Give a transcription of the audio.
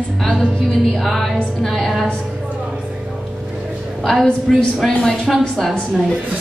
I look you in the eyes and I ask, why was Bruce wearing my trunks last night?